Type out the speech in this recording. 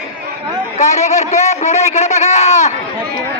कार्यकर्ते पुढे इकडे बघा.